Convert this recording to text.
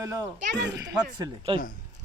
হলো সৎ ছেলে।